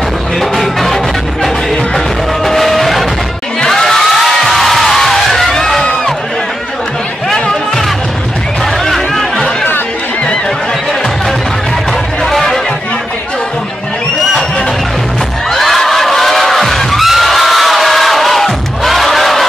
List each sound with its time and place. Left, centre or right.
0.4 s music: centre
2.4 s music: centre
7.3 s music: centre
8.8 s music: centre
12.3 s chatter: centre
15.5 s bang: centre
17.1 s music: centre